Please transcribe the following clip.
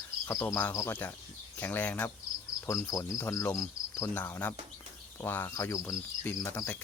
เขาโตมาเขาก็จะแข็งแรงนะครับ ทนฝนทนลมทนหนาวนะครับ เพราะว่าเขาอยู่บนดินมาตั้งแต่